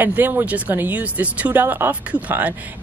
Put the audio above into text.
And then we're just going to use this $2 off coupon.